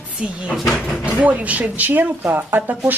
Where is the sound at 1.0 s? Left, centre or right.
Right.